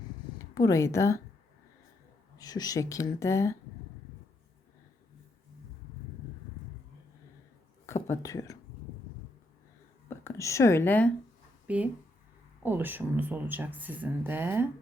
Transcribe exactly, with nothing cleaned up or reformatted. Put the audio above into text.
Burayı da şu şekilde kapatıyorum. Bakın şöyle bir oluşumunuz olacak sizin de.